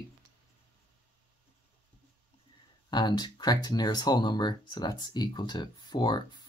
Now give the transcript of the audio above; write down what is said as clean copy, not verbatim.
And correct to the nearest whole number, so that's equal to 4.